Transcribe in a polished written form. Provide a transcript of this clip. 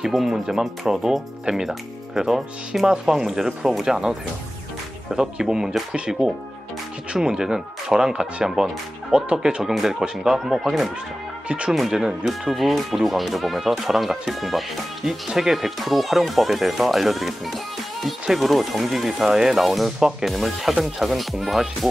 기본 문제만 풀어도 됩니다. 그래서 심화 수학 문제를 풀어보지 않아도 돼요. 그래서 기본 문제 푸시고 기출문제는 저랑 같이 한번 어떻게 적용될 것인가 한번 확인해 보시죠. 기출문제는 유튜브 무료 강의를 보면서 저랑 같이 공부합시다. 이 책의 100% 활용법에 대해서 알려드리겠습니다. 이 책으로 전기기사에 나오는 수학 개념을 차근차근 공부하시고.